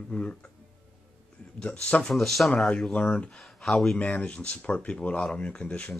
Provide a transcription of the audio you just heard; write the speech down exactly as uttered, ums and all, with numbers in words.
Some from the seminar you learned how we manage and support people with autoimmune conditions.